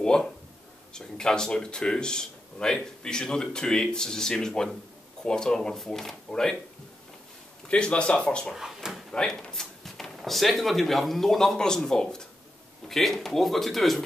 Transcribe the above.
4, so I can cancel out the 2's, alright? But you should know that 2/8 is the same as 1/4 or 1/4, alright? Okay, so that's that first one, right? The second one here, we have no numbers involved, okay? What we've got to do is we've